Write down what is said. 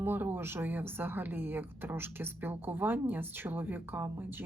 Заморожує взагалі як трошки спілкування з чоловіками.